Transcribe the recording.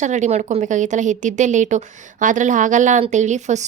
Ready ಮಾಡ್ಕೊಬೇಕಾಗಿತ್ತಲ್ಲ, ಎದ್ದಿದ್ದೇ late. ಅದ್ರಲ್ಲಿ ಆಗಲ್ಲ ಅಂತೇಳಿ ಫಸ್ಟ್.